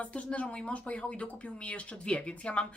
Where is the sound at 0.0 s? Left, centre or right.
Left.